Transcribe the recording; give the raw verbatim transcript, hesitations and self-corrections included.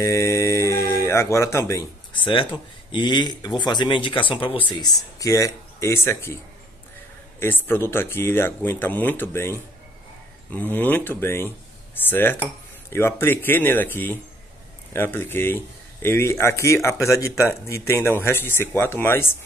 É, agora também, certo? E eu vou fazer minha indicação para vocês, que é esse aqui. Esse produto aqui, ele aguenta muito bem, muito bem, certo? Eu apliquei nele aqui, eu apliquei. Ele aqui, apesar de, tá, de ter ainda um resto de C quatro, mas